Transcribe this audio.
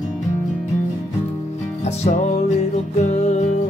I saw a little girl.